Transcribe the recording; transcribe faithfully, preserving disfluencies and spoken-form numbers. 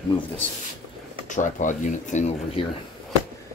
Move this tripod unit thing over here.